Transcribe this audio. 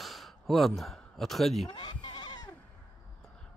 Ладно, отходи.